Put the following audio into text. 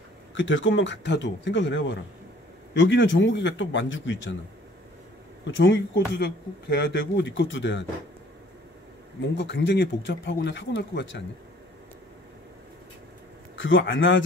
그 될 것만 같아도 생각을 해봐라. 여기는 정국이가 또 만지고 있잖아. 정국이 것도 돼야 되고 네 것도 돼야 돼. 뭔가 굉장히 복잡하거나 사고 날 것 같지 않냐? 그거 안 하자.